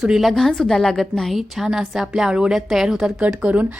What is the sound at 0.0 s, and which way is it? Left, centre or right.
A woman's voice, centre.